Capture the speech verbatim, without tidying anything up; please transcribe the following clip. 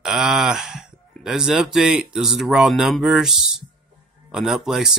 Uh, that's the update. Those are the raw numbers on UpLex.